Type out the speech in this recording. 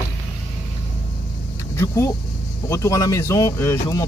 Du coup, retour à la maison, je vais vous montrer.